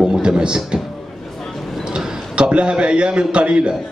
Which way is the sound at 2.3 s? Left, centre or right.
Right.